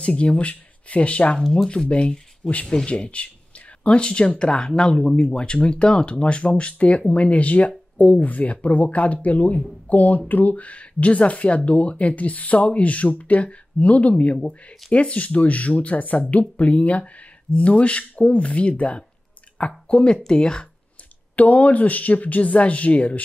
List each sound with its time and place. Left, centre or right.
0.0 s speech: left
14.3 s speech: left
21.4 s speech: left